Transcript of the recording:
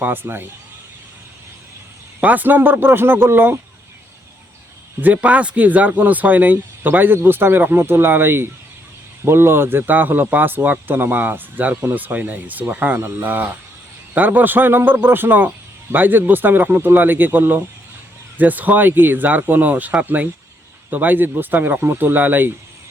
পাঁচ নাই। 5 নম্বর প্রশ্ন করলো যে পাঁচ কি যার কোনো ছয় নেই? তো বাইজিদ বুস্তামি রহমতুল্লাহ আলাই বলল যে তা হলো 5 ওয়াক্ত নামাজ, যার কোনো ছয় নাই। সুবহানাল্লাহ। তারপর 6 নম্বর প্রশ্ন বাইজিদ বুস্তামি রহমতুল্লাহ আলীকে করলো যে 6 কি যার কোনো 7 নাই? তো বাইজিদ বুস্তামি রহমতুল্লাহ আলাই